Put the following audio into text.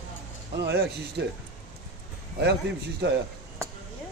Hani ayak şişti. Ayak diyeyim şişti ayak.